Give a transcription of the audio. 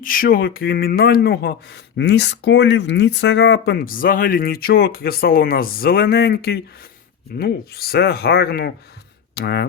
Нічого кримінального, ні сколів, ні царапин, взагалі нічого. Кристал у нас зелененький. Ну, все гарно.